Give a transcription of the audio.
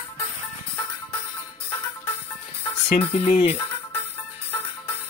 Simply.